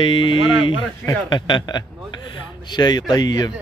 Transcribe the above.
شيء طيب.